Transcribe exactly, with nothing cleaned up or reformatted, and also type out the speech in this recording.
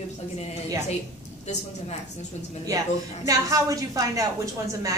Plug it in and Yeah. say this one's a max and this one's a minimum. Yeah. Both maxes. Now, how would you find out which one's a max?